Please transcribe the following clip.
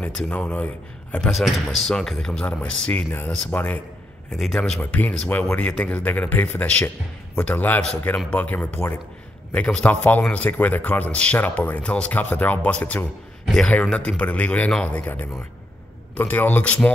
It to no, I pass it on to my son because it comes out of my seed now. That's about it. And they damage my penis. Well, what do you think they're going to pay for that shit with their lives? So get them bugged and report it. Make them stop following us, take away their cars, and shut up already. And tell those cops that they're all busted too. They hire nothing but illegal. Yeah, no, they got them all. Don't they all look small?